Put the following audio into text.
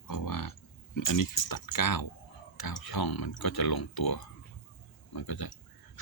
เพราะว่าอันนี้คือตัด9ช่องมันก็จะลงตัว มันก็จะ